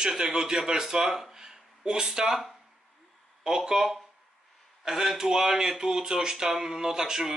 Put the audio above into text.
Tego diabelstwa. Usta, oko, ewentualnie tu coś tam, no tak, żeby.